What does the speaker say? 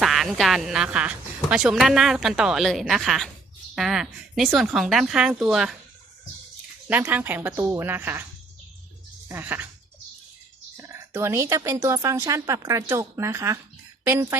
สานกันนะคะ มาชมด้านหน้ากันต่อเลยนะคะ ในส่วนของด้านข้างตัว ด้านข้างแผงประตูนะคะ ตัวนี้จะเป็นตัวฟังก์ชันปรับกระจกนะคะ เป็นไฟ